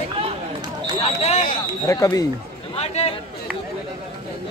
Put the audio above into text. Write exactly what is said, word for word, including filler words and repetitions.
अरे कभी।